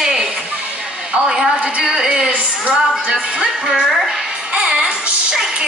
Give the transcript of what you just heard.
All you have to do is grab the flipper and shake.